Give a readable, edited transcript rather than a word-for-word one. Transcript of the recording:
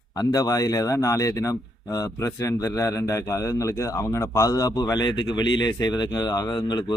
அந்த வாயில தான் நாளைய தினம் பிரசிடென்ட் வர்றாருண்டாக்காக எங்களுக்கு அவங்களோட பாதுகாப்பு வலயத்துக்கு வெளியிலே செய்வதற்காக எங்களுக்கு.